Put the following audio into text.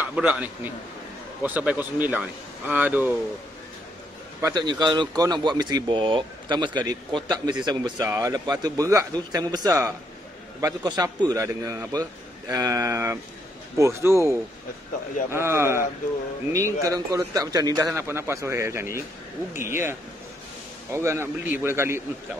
Berat ni. Ni. 0.09 ni. Aduh. Patutnya kalau kau nak buat mystery box, pertama sekali kotak mesti sama besar, lepas tu berat tu sama besar. Lepas tu kau siapa lah dengan apa post tu. Letak je apa dalam tu. Ni kalau kau letak macam ni dah nampak-nampak sohe macam ni, rugi lah. Orang nak beli boleh kali, tak.